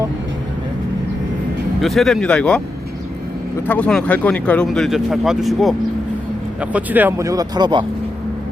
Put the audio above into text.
요 세대입니다. 이거 타고서는 갈 거니까 여러분들 이제 잘 봐주시고, 야, 거치대 한번 여기다 달아봐.